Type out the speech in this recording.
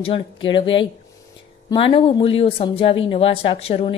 સમજણ કેળવાઈ, માનવ મૂલ્યો સમજાવી નવા સાક્ષરોને.